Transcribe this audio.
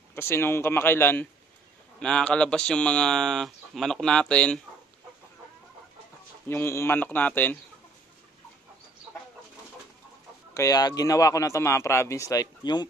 Kasi nung kamakailan, nakakalabas yung mga manok natin. Yung manok natin. Kaya ginawa ko na to mga province life. Yung